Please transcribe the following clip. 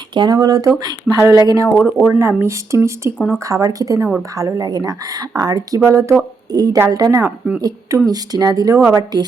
কেন বলো তো ভালো লাগে না ওর? ওর না মিষ্টি মিষ্টি কোনো খাবার খেতে না ওর ভালো লাগে না। আর কি বলো তো, এই ডালটা না একটু মিষ্টি না দিলেও আবার টেস্ট।